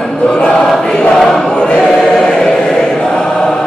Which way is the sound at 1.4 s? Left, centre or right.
Left.